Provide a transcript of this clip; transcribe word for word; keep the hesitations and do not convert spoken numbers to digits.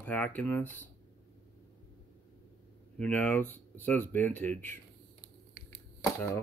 Pack in this. Who knows? It says vintage. So.